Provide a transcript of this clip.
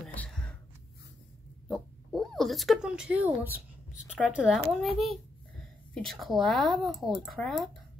Oh, ooh, that's a good one too. Let's subscribe to that one maybe. Future collab. Holy crap.